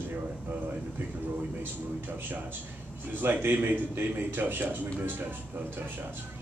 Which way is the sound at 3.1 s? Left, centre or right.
Right.